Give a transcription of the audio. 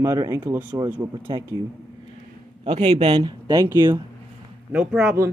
Mother Ankylosaurus will protect you. Okay, Ben. Thank you. No problem.